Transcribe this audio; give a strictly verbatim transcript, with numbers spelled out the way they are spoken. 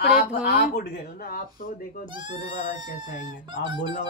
आप, आप उठ गए हो ना, आप तो देखो सूर्य महाराज कैसे आएंगे। आप बोलना।